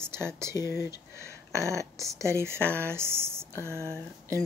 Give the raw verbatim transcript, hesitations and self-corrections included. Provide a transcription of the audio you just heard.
Tattooed at Steady Fast uh, in.